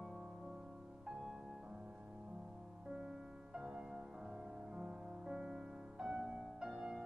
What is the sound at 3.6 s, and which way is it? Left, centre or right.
Music, centre.